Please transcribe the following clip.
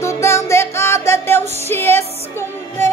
Dando errado, é Deus te esconder.